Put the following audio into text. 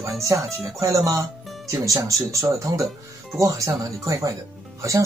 欢下棋的快乐吗？基本上是说得通的，不过好像哪里怪怪的，好像。